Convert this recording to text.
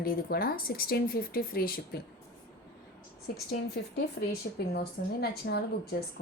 ఇది కూడా 1650 free shipping, 1650 free shipping వస్తుంది. నచ్చిన వాళ్ళు బుక్ చేసుకోండి.